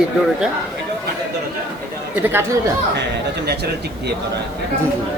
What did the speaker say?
ডোর এটা? এটা কাঠের এটা? হ্যাঁ, এটা হচ্ছে ন্যাচারাল টিক দিয়ে করা আর কি। জি জি।